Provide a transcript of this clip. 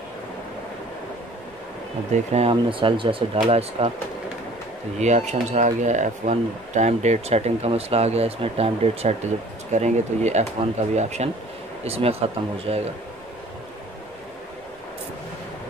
अब देख रहे हैं हमने सेल जैसे डाला इसका तो ये ऑप्शन आ गया। F1 time date setting का मसला आ गया। इसमें time date set जब करेंगे तो ये F1 का भी ऑप्शन इसमें ख़त्म हो जाएगा।